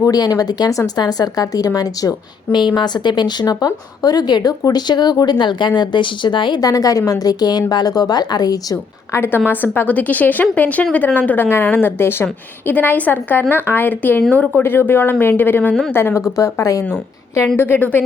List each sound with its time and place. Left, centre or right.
0.0 s a woman's voice: left
9.1 s a woman's voice: left
16.3 s speech: left
17.6 s a woman's voice: left